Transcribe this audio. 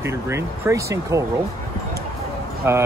Peter Green, Precinct Corporal.